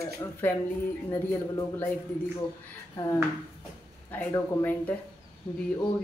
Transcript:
Family नरियल vlog life दीदी को आएड़ो कमेंट भी, ओ।